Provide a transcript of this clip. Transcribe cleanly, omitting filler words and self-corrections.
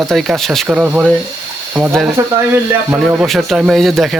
তাড়াতাড়ি কাজ শেষ করার পরে আমাদের মানে অবসর টাইমে এই যে দেখেন।